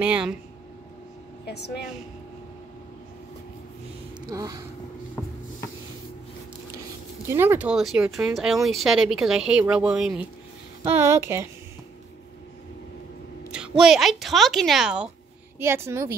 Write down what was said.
Ma'am. Yes, ma'am. You never told us you were trans. I only said it because I hate Robo Amy. Oh, okay. Wait, I talking now. Yeah, it's a movie.